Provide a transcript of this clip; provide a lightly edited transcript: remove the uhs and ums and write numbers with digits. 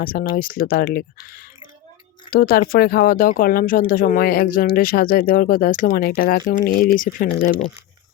আনা হয়েছিল তার লিগা। তো তারপরে খাওয়া দাওয়া করলাম। সন্ধ্যার সময় একজনের সাজাই দেওয়ার কথা আসলো, মানে একটা কাকিমুনি এই রিসেপশনে যাইব।